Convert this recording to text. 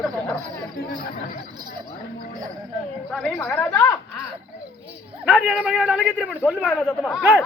சாமி மகாராஜா. நான் என்ன மகன் அழகே திரும்ப சொல்லுவாங்க சத்தமா.